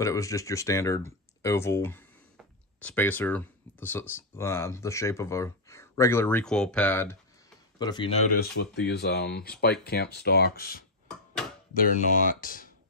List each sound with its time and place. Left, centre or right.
0.0 s speech: centre
8.4 s speech: left